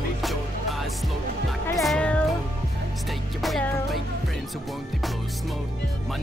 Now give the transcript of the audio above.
Hello. Stay away from fake friends who only blow smoke. My